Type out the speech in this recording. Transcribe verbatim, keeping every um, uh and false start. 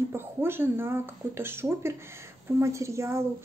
Похоже на какой-то шопер по материалу.